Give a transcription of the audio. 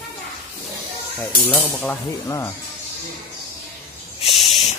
Kayak ular bekelahi nah.